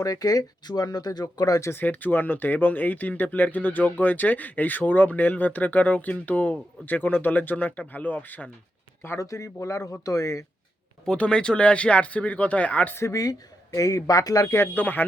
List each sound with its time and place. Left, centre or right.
0.0 s speech: left
1.8 s speech: left
9.0 s speech: left
11.0 s speech: centre
13.0 s speech: left
14.5 s speech: left